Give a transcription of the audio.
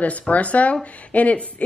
Espresso, and it's